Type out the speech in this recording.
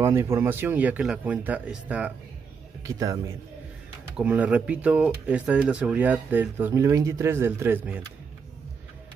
Información, ya que la cuenta está quitada, mi gente. Como les repito, esta es la seguridad del 2023 del 3, mi gente.